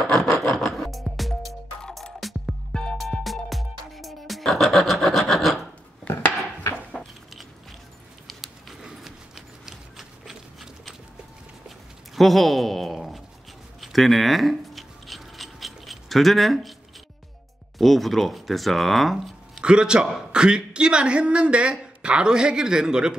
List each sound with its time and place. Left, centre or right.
0.0 s music: centre
1.8 s music: centre
2.1 s music: centre
2.7 s music: left
3.3 s music: centre
7.0 s a sound: centre
8.3 s a sound: centre
9.7 s clip-clop: centre
12.2 s a sound: centre
13.7 s scissors: centre
17.7 s speech: centre
19.6 s speech: centre